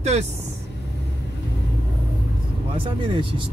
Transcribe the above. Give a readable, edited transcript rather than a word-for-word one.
Dus. Wan sani mi no e si.